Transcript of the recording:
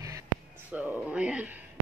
So, ayan.